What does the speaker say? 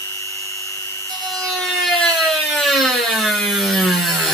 (no speech)